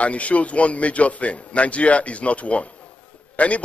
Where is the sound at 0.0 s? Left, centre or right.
Left.